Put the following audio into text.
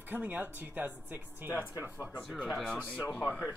Coming out 2016. That's gonna fuck up the capture so hard.